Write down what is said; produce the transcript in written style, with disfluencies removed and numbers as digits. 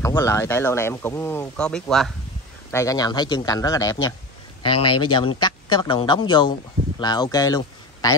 Không có lời, tại lô này em cũng có biết qua. Đây cả nhà mình thấy chân cành rất là đẹp nha. Hàng này bây giờ mình cắt cái bắt đầu đóng vô là ok luôn. Tại.